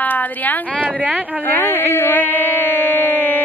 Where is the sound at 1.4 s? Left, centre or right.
Left.